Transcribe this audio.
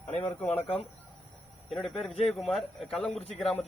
அனைவருக்கும் வணக்கம். என்னுடைய பேர் விஜயகுமார். கள்ளங்குறிச்சி கிராமத்தில்.